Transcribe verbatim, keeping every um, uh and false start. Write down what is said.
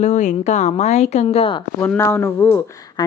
ఇంకా అమాయకంగా ఉన్నావు నువ్వు.